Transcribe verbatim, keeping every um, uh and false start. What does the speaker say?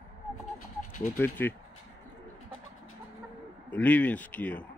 Вот эти ливенские.